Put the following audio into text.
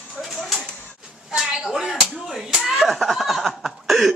What are you doing?